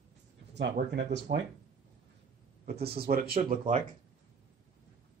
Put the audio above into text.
If it's not working at this point, but this is what it should look like.